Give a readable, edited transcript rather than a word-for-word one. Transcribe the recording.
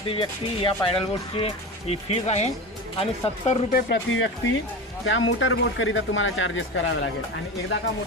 प्रति व्यक्ती या पॅडल बोटची ही फीज आहे आणि 70 रुपये प्रति व्यक्ती त्या मोटर बोटकरिता तुम्हाला चार्जेस करावे लागेल. आणि एकदा का मोटर